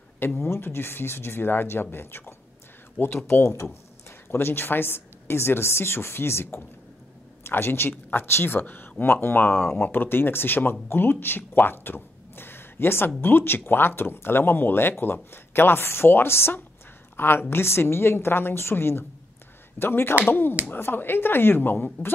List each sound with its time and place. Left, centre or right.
0.4 s a woman's voice: left